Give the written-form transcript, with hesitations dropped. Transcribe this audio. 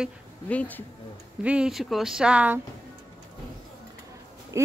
20, 20, clochard.